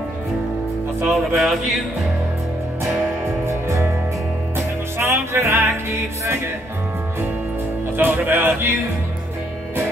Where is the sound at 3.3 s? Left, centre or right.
Right.